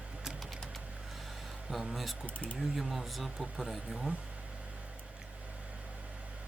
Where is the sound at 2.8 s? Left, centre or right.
Centre.